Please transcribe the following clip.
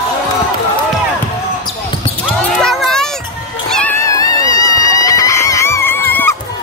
Is that right?